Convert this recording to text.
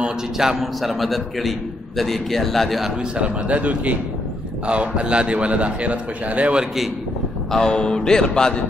چې چا مونږ سره مدد کړي د دې کې الله دې هغوی سره مدد وکړي او الله دې وله د آخرت خوشحالۍ ورکړي. او ډېر بعضې.